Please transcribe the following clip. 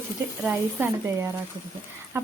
വെച്ചിട്ട് റൈസാണ് തയ്യാറാക്കുന്നത്.